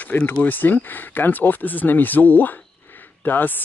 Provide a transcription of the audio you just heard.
Windröschen. Ganz oft ist es nämlich so, dass